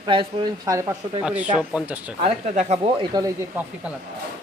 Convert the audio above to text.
Price পড়বে 550 টাকা করে। এটা 550 টাকা। আরেকটা দেখাবো, এটা হলো এই যে কফি কালারটা।